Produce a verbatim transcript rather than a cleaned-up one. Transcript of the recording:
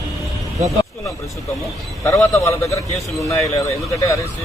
తీసుకున్నాం ప్రస్తుతము. తర్వాత వాళ్ళ దగ్గర కేసులు ఉన్నాయా లేదా, ఎందుకంటే అరెస్ట్.